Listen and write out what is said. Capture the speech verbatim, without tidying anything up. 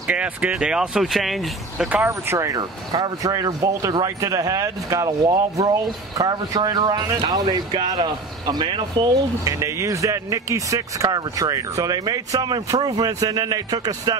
Gasket. They also changed the carburetor. Carburetor bolted right to the head. It's got a Walbro carburetor on it. Now they've got a, a manifold, and they used that Nikki six carburetor. So they made some improvements, and then they took a step